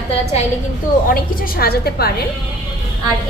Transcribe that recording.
আপনারা চাইলে কিন্তু অনেক কিছু সাজাতে পারেন। আর